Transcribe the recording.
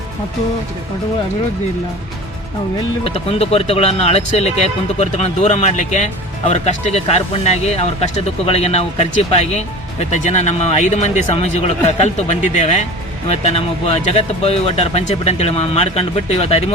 ಮತ್ತು ಮಠಗಳ ಅಭಿವೃದ್ಧಿ ಇಲ್ಲ. ನಾವು ಎಲ್ಲಿ ಇವತ್ತು ಕುಂದುಕೊರತೆಗಳನ್ನು ಅಳಗಿಸಲಿಕ್ಕೆ, ಕುಂದುಕೊರತೆಗಳನ್ನು ದೂರ ಮಾಡಲಿಕ್ಕೆ, ಅವರ ಕಷ್ಟಕ್ಕೆ ಕಾರ್ಪಣ್ಯಾಗಿ, ಅವರ ಕಷ್ಟ ದುಃಖಗಳಿಗೆ ನಾವು ಖರ್ಚಿಪಾಗಿ ಇವತ್ತು ಜನ ನಮ್ಮ 5 ಮಂದಿ ಸ್ವಾಮೀಜಿಗಳು ಕಲ್ತು ಬಂದಿದ್ದೇವೆ. ಇವತ್ತು ನಮ್ಮ ಜಗತ್ತು ಭವಿ ಒಡ್ಡರ ಪಂಚಪೀಠ ಅಂತೇಳಿ ಮಾಡ್ಕೊಂಡು ಬಿಟ್ಟು ಇವತ್ತು 13.